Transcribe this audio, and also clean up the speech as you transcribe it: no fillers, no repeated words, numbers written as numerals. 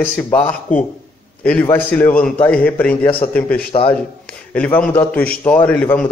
Esse barco, ele vai se levantar e repreender essa tempestade. Ele vai mudar a tua história, ele vai mudar.